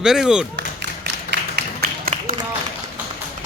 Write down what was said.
Very good.